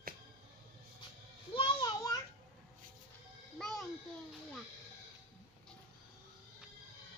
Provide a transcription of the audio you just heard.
Ya.